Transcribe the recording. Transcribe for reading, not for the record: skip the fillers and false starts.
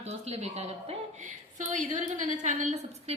ತೋರಿಸ್ಲೇಬೇಕಾಗತ್ತೆ. So ಇದುವರೆಗೂ ನನ್ನ ಚಾನಲ್ನ ಸಬ್ಸ್ಕ್ರೈಬ್.